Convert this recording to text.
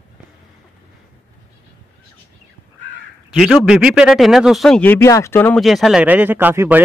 ये जो baby parrot है ना दोस्तों, ये भी आज तो ना मुझे ऐसा लग रहा है जैसे काफी बड़े।